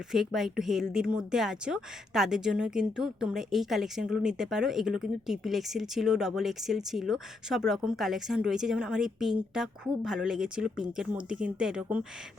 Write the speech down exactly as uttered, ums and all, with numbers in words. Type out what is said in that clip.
Perfect বা একটু হেলদির মধ্যে আছো, তাদের জন্য কিন্তু তোমরা এই কালেকশানগুলো নিতে পারো। এগুলো কিন্তু ট্রিপল এক্সেল ছিল, ডবল এক্সেল ছিল, সব রকম কালেকশান রয়েছে। যেমন আমার এই পিঙ্কটা খুব ভালো লেগেছিলো। পিঙ্কের মধ্যে কিন্তু এরকম।